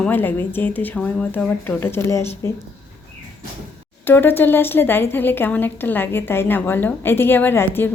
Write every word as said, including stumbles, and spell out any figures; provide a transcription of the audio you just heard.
সময় লাগবে, যেহেতু সময় মতো আবার টোটো চলে আসবে। টোটো চলে আসলে দাঁড়িয়ে থাকলে কেমন একটা লাগে, তাই না বলো? এদিকে আবার রাজীব।